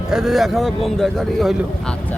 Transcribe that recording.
এদের 1000 কম দেয় তাহলে হইলো। আচ্ছা।